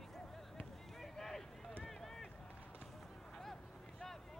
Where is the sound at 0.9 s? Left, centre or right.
Centre.